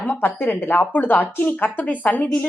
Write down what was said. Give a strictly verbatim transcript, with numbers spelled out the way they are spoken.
பத்து ரெண்டுல, அப்பொழுது அக்கினி கர்த்தருடைய சந்நிதியிலிருந்து.